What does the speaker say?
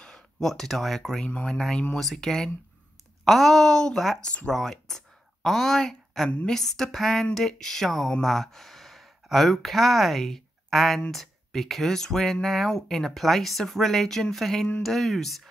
What did I agree my name was again? Oh, that's right. I am Mr. Pandit Sharma. Okay, and because we're now in a place of religion for Hindus,